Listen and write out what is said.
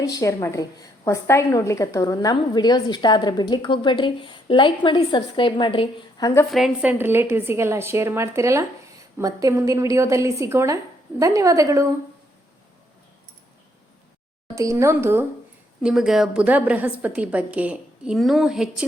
Share ಮಾಡಿರಿ. ಹೊಸದಾಗಿ ನೋಡ್ಲಿಕ್ಕತ್ತವ್ರು ನಮ್ಮ ವಿಡಿಯೋಸ್ ಇಷ್ಟ ಆದ್ರೆ ಬಿಡ್ಲಿಕ್ಕೆ ಹೋಗಬೇಡ್ರಿ, ಲೈಕ್ ಮಾಡಿ, ಸಬ್ಸ್ಕ್ರೈಬ್ ಮಾಡಿರಿ. ಹಂಗೆ ಫ್ರೆಂಡ್ಸ್ ಆ್ಯಂಡ್ ರಿಲೇಟಿವ್ಸಿಗೆಲ್ಲ ಶೇರ್ ಮಾಡ್ತಿರಲ್ಲ. ಮತ್ತೆ ಮುಂದಿನ ವಿಡಿಯೋದಲ್ಲಿ ಸಿಗೋಣ. ಧನ್ಯವಾದಗಳು. ಮತ್ತು ಇನ್ನೊಂದು, ನಿಮಗೆ ಬುಧ ಬೃಹಸ್ಪತಿ ಬಗ್ಗೆ ಇನ್ನೂ ಹೆಚ್ಚಿನ.